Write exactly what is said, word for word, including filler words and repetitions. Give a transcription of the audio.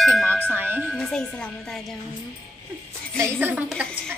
अच्छे मार्क्स आए। मैं सही सलामत आ जाऊँ। सही सलामत।